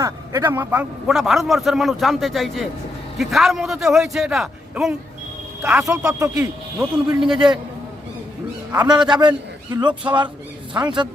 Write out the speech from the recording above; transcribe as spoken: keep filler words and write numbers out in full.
এটা মা- বাং- গোটা ভারতবর্ষের মানুষ জানতে চাইছে কি কার মদতে হয়েছে এটা এবং আসল তথ্য কি। নতুন বিল্ডিংয়ে যে আপনারা যাবেন কি লোকসভার সাংসদ।